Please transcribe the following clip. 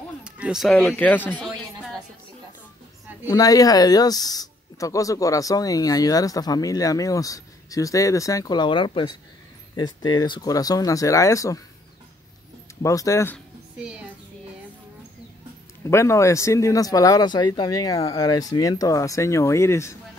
Dios sabe lo que hace. Una hija de Dios tocó su corazón en ayudar a esta familia, amigos. Si ustedes desean colaborar, pues de su corazón nacerá eso. ¿Va usted? Sí, así es. Bueno, Cindy, unas palabras ahí también, agradecimiento a señor Iris.